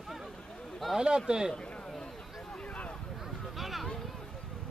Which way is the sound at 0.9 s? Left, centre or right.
Right.